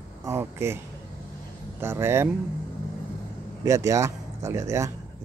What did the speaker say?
Oke, kita rem. Lihat ya, kita lihat ya.